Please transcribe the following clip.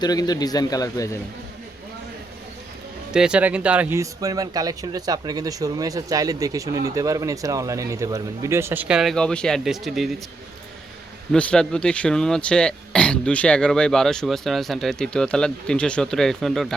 ভিতরে কিন্তু design colour পেয়ে যাবেন। তো এছাড়া কিন্তু আর হিউজ পরিমাণ কালেকশন রয়েছে, আপনারা কিন্তু শোরুমে এসে চাইলে দেখে শুনে নিতে পারবেন, এছাড়া অনলাইনে নিতে পারবেন। ভিডিও শেষ করার আগে অবশ্যই অ্যাড্রেসটি দিয়ে দিচ্ছি। নুসরাত বুটিক শোরুম হচ্ছে 211/12 সুভাষ সেন্টারের তৃতীয় তলা, 370 এলিফ্যান্ট রোড।